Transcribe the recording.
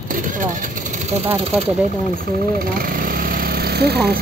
ก็แม่บ้านก็จะได้เดินซื้อเนาะ ซื้อของ